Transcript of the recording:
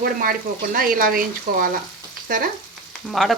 కూడా మాడిపోకుండా ఇలా వేయించుకోవాలా. సరే.